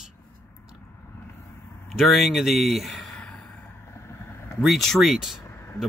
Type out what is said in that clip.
During the retreat, the